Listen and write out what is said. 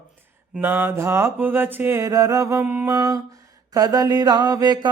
నా దాపుగా చేరరవమ్మ, కదలి రావే.